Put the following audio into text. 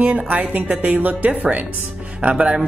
I think that they look different. But I'm